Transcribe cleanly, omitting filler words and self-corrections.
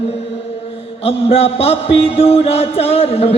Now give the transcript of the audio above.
আমরা পাপী দুরাচার।